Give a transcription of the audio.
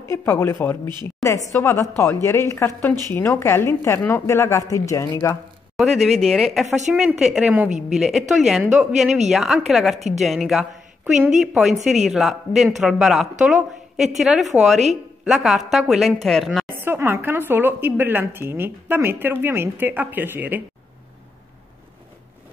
E poi con le forbici. Adesso vado a togliere il cartoncino che è all'interno della carta igienica. Potete vedere, è facilmente removibile e togliendo viene via anche la carta igienica, quindi puoi inserirla dentro al barattolo e tirare fuori la carta, quella interna. Adesso mancano solo i brillantini, da mettere ovviamente a piacere.